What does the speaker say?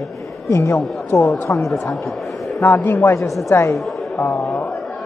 应用，做创意的产品。那另外就是在。